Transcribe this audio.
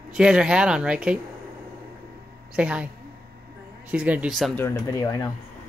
She has her hat on, right, Kate? Say hi. She's going to do something during the video, I know.